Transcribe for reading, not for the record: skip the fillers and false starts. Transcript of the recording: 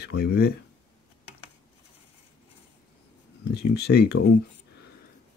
Way with it. As you can see, you've got all